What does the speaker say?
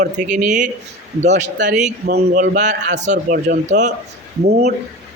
থেকে নিয়ে 10 তারিখ মঙ্গলবার আসর পর্যন্ত মোট।